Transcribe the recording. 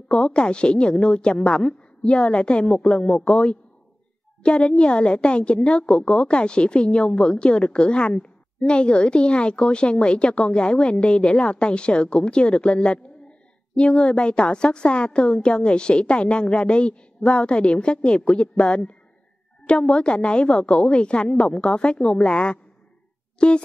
Cố ca sĩ nhận nuôi chậm bẩm, giờ lại thêm một lần mồ côi. Cho đến giờ, lễ tang chính thức của cố ca sĩ Phi Nhung vẫn chưa được cử hành. Ngày gửi thi hài cô sang Mỹ cho con gái Wendy để lo tang sự cũng chưa được lên lịch. Nhiều người bày tỏ xót xa thương cho nghệ sĩ tài năng ra đi vào thời điểm khắc nghiệt của dịch bệnh. Trong bối cảnh ấy, vợ cũ Huy Khánh bỗng có phát ngôn lạ. Chia